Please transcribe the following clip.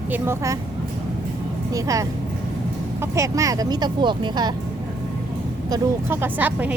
เห็นบ่คะ นี่ค่ะ เขาแพ็คมากก็มีแตะพวกนี่ค่ะ กระดูกเขาก็ซับไปให้